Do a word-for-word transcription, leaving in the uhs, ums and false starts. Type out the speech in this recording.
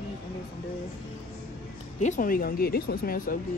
And then some Dove. This one we gonna get. This one smells so good.